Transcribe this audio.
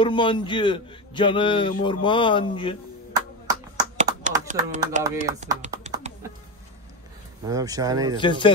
Ormancı, canım ormancı. Alkışlar Mehmet abiye gelsin. Mehmet abi şahaneydi. Sesler.